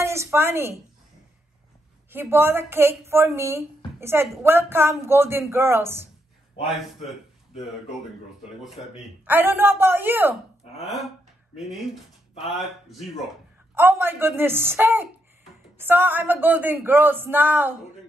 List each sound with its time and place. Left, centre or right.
0.0 s a sound: centre
2.0 s a woman's voice: centre
8.6 s a woman's voice: centre
11.5 s a man's voice: centre